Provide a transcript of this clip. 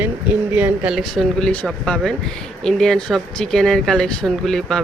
Indian কালেকশনগুলি সব পাবেন, Indian সব চিকেনের কালেকশনগুলি পাবেন।